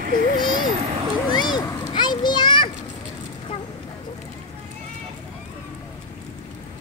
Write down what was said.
Ai bia.